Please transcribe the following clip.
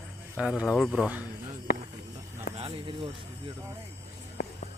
வேறு level bro. நான் மேலே ஏறி ஒரு சுத்தி எடுக்கணும்.